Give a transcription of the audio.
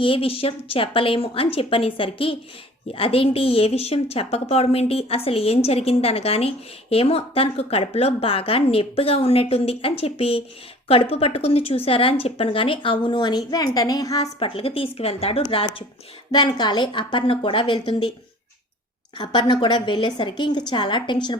ఏ విషయం చెప్పలేము అని చెప్పనేసరికి, అదేంటి ఏ విషయం చెప్పకపోవడం ఏంటి, అసలు ఏం జరిగింది అనగానే, ఏమో తనకు కడుపులో బాగా నొప్పిగా ఉన్నట్టుంది అని చెప్పి కడుపు పట్టుకుంది చూసారా అని చెప్పాను కానీ అవును అని వెంటనే హాస్పిటల్కి తీసుకువెళ్తాడు రాజు. వెనకాలే అపర్ణ కూడా వెళ్తుంది. అపర్ణ కూడా వెళ్ళేసరికి ఇంకా చాలా టెన్షన్.